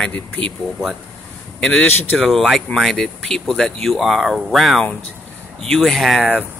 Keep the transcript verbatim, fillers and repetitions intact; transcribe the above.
People, but in addition to the like-minded people that you are around, you have